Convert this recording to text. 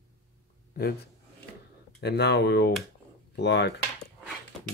it. And now we will plug.